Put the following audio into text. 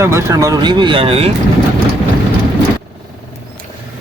Bus stand બાજુ નીકળી ગયા છે.